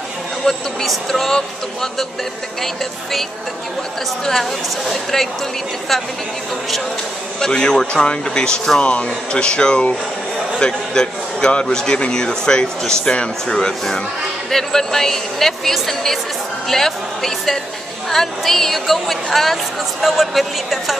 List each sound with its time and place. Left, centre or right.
0.5 s a man's voice: centre
4.3 s speech: centre
7.3 s a man's voice: centre